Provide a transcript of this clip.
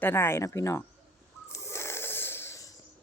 ตาหน่ายเนาะพี่น้อง